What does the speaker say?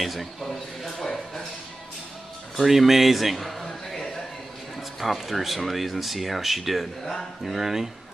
Amazing. Pretty amazing. Let's pop through some of these and see how she did. You ready?